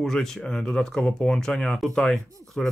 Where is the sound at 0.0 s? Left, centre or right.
Centre.